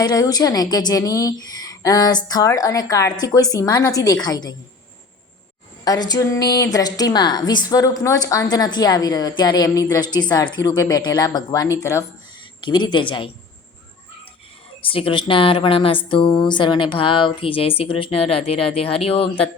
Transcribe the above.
રહ્યું છે ને કે જેની સ્થળ અને કાળથી કોઈ સીમા નથી દેખાઈ રહી. અર્જુનની દ્રષ્ટિમાં વિશ્વરૂપનો જ અંત નથી આવી રહ્યો, ત્યારે એમની દ્રષ્ટિ સારથી રૂપે બેઠેલા ભગવાનની તરફ કેવી રીતે જાય? શ્રી કૃષ્ણાર્પણમસ્તુ. સર્વને ભાવથી જય શ્રી કૃષ્ણ. રાધે રાધે. હરિઓમ તત્.